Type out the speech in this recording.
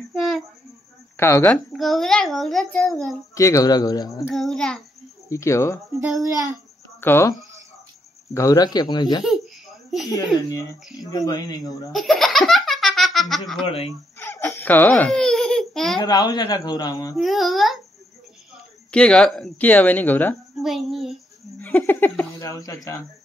का हो गल? गौरा गौरा चल गल। के गौरा गौरा? गौरा। ई के हो? दौरा। कहो गौरा के अपन जा। ये नहीं है, इनके बहन है गौरा, इनसे बड़ है। का हो? इनके राहुल चाचा गौरा हुआ। के है बहनी गौरा? बहनी है। राहुल चाचा।